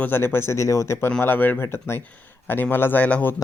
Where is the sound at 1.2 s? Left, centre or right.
Left.